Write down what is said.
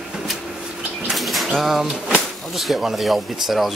I'll just get one of the old bits that I was